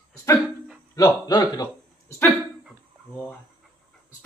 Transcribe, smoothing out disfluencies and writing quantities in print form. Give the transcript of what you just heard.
Speak. Lo, lo, lo. Speak. Boy.